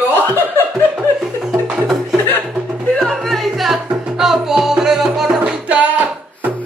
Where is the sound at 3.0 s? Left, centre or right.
Centre.